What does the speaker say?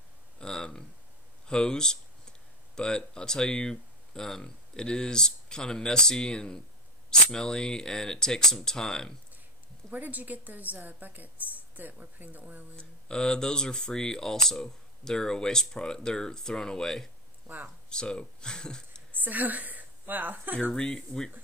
hose. But I'll tell you, it is kind of messy and smelly, and it takes some time. Where did you get those buckets that were putting the oil in? Those are free also. They're a waste product. They're thrown away. Wow. So, wow.